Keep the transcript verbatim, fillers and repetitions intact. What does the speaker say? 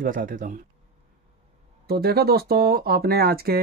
बता देता हूँ। तो देखो दोस्तों, आपने आज के।